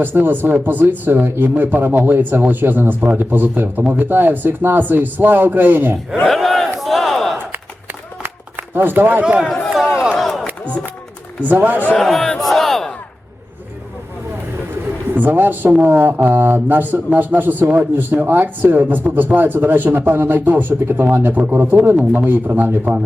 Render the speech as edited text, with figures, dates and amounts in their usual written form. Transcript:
Пояснили свою позицію, і ми перемогли, і це величезний насправді позитив. Тому вітаю всіх нас і слава Україні! Героям слава! Тож давайте завершимо. Героям слава! Завершимо нашу сьогоднішню акцію. Насправді це, до речі, напевно, найдовше пікетування прокуратури, ну, на моїй принаймні пам'яті.